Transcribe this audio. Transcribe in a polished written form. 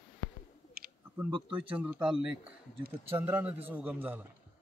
आपण बघतोय चंद्रताल लेक, जिथं चंद्रा नदीचा उगम झाला.